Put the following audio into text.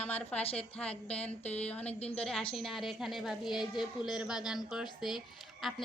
আমার পাশে থাকবেন। তো অনেকদিন ধরে আসি না। আর এখানে ভাবি এই যে ফুলের বাগান করছে। আপনি।